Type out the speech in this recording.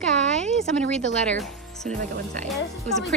Guys, I'm gonna read the letter as soon as I go inside. Yeah, it was a pretty